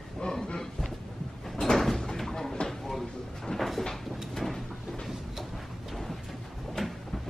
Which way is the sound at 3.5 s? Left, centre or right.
Left.